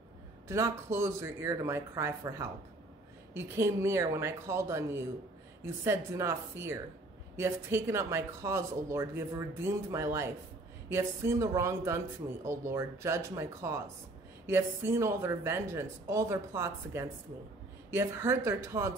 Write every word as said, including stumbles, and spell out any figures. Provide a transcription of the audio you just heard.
Do not close your ear to my cry for help. You came near when I called on you. You said, do not fear. You have taken up my cause, O Lord. You have redeemed my life. You have seen the wrong done to me, O Lord. Judge my cause. You have seen all their vengeance, all their plots against me. You have heard their taunts.